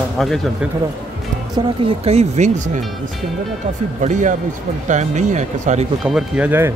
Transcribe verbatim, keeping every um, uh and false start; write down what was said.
आगे चलते हैं थोड़ा। इस तरह के ये कई विंग्स हैं इसके अंदर ना, काफ़ी बड़ी है। अब इस पर टाइम नहीं है कि सारी को कवर किया जाए।